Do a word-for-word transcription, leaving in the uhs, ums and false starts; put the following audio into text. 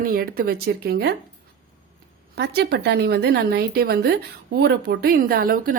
எடுத்து வச்சிருக்கேங்க. பச்சை பட்டாணி வந்து நான் நைட்டே வந்து ஊற போட்டு இந்த அளவுக்கு.